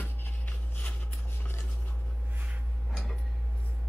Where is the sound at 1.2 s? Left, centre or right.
Left.